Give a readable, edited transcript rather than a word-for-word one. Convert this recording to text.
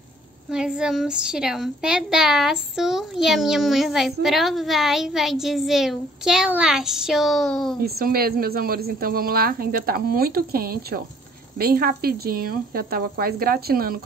Nós vamos tirar um pedaço e a minha mãe vai provar e vai dizer o que ela achou. Isso mesmo, meus amores. Então vamos lá. Ainda tá muito quente, ó. Bem rapidinho. Já tava quase gratinando.